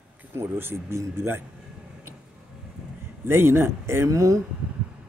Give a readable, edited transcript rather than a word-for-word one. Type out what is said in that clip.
Kíkùn rẹ̀ ó ṣe gbìngbì báyìí. Lẹ́yìn náà, ẹ mú.